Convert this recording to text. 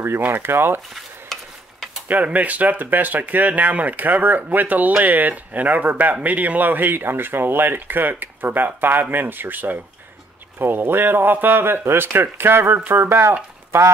You want to call it. Got it mixed up the best I could. Now I'm going to cover it with a lid, and over about medium-low heat, I'm just going to let it cook for about 5 minutes or so. Just pull the lid off of it. This cooked covered for about 5